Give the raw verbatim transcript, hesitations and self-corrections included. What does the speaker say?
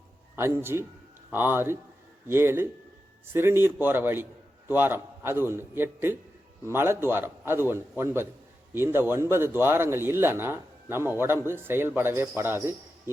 அஞ்சு, ஆறு, ஏழு சிறுநீர் போகிற வழி துவாரம் அது ஒன்று. எட்டு மலத்துவாரம் அது ஒன்று. ஒன்பது. இந்த ஒன்பது துவாரங்கள் இல்லைன்னா நம்ம உடம்பு செயல்படவே படாது.